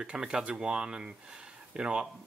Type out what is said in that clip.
Kamikaze 1, and you know,